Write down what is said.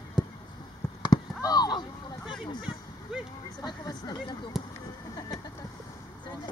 Oh, c'est vrai qu'on va se taper les abdos.